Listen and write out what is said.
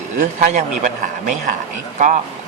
ถ้ายังมีปัญหาไม่หายก็